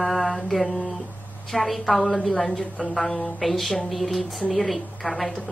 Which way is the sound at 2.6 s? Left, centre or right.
Left.